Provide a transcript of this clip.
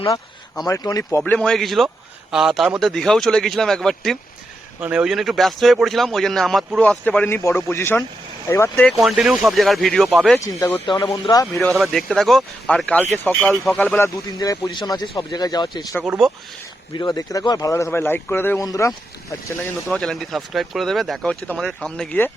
না, আমার একটুখানি প্রবলেম হয়ে গেছিলো, আর তার মধ্যে দীঘাও চলে গেছিলাম একবারটি, মানে ওই জন্য একটু ব্যস্ত হয়ে পড়েছিলাম, ওই জন্য আমাদপুরও আসতে পারিনি বড় পজিশন। এবার থেকে কন্টিনিউ সব জায়গার ভিডিও পাবে, চিন্তা করতে হবে না বন্ধুরা। ভিডিও কথা দেখতে থাকো। আর কালকে সকালবেলা 2-3 জায়গায় পজিশন আছে, সব জায়গায় যাওয়ার চেষ্টা করবো। ভিডিওটা দেখতে থাকো, আর ভালো লাগলে সবাই লাইক করে দেবে বন্ধুরা। আর চ্যানেল নতুন চ্যানেলটি সাবস্ক্রাইব করে দেবে। দেখা হচ্ছে তোমাদের সামনে গিয়ে।